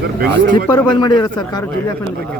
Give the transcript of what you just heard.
Slipper ಬಂದ್ ಮಾಡಿದ್ದಾರೆ sir, car ಜಿಲ್ಲೆ ಬಂದಿದೆ.